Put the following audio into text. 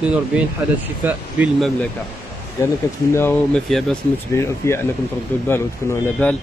42 حالة شفاء بالمملكة. يعني كنتمناو ما فيها باس المتابعين الاوفياء انكم تردوا البال وتكونوا على بال.